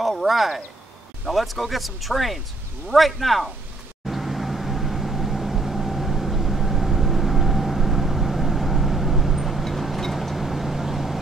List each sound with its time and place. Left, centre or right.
0.1 s speech: centre
4.1 s vehicle: centre